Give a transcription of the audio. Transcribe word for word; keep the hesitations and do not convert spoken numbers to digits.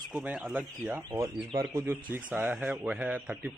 को मैं अलग किया और इस बार को जो चीक्स आया है वह है थर्टी।